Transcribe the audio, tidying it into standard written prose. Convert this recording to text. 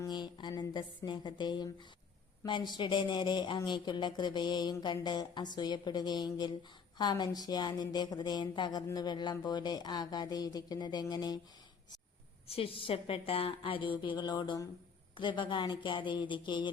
അങ്ങേ അനന്തസ്നേഹത്തെയും മനുഷ്യരുടെ നേരെ അങ്ങേക്കുള്ള കൃപയെയും കണ്ട് അസൂയപ്പെടുകയെങ്കിൽ, ഹാ മനുഷ്യ, നിന്റെ ഹൃദയം തകർന്നു വെള്ളം പോലെ ആകാതെ ഇരിക്കുന്നതെങ്ങനെ? ശിക്ഷപ്പെട്ട അരൂപികളോടും കൃപ കാണിക്കാതെ ഇരിക്കയിൽ.